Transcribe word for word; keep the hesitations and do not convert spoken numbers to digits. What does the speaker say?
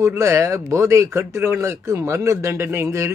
ஊரில் போதை கடத்துறவனுக்கு மரண தண்டனை இங்கே.